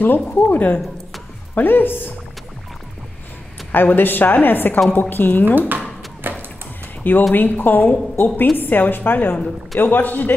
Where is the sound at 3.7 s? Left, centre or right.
Left.